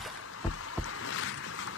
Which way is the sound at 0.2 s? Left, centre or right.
Left.